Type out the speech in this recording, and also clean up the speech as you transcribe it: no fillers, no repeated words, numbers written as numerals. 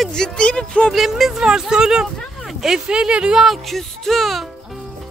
Ciddi bir problemimiz var, söylüyorum. Efe ile Rüya küstü.